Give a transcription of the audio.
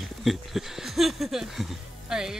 All right.